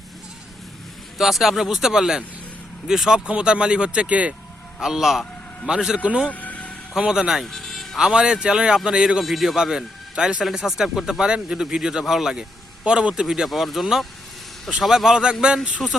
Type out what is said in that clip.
তো আজকে আপনি বুঝতে পারলেন যে সব ক্ষমতার মালিক হচ্ছে কে? আল্লাহ। মানুষের কোনো ক্ষমতা নাই। আমার এই চ্যানেলে আপনারা এরকম ভিডিও পাবেন। চাইলে চ্যানেলটি সাবস্ক্রাইব করতে পারেন যদি ভিডিওটা ভালো লাগে পরবর্তী ভিডিও পাওয়ার জন্য। তো সবাই ভালো থাকবেন, সুস্থ।